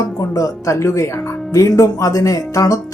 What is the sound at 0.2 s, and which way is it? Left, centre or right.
Speech, left.